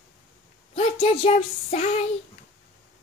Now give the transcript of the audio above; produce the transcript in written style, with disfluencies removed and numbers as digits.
What did you say?